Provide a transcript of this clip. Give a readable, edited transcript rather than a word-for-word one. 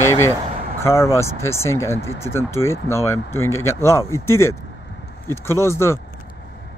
Maybe car was passing and it didn't do it. Now I'm doing it again. Wow, it did it. It closed the.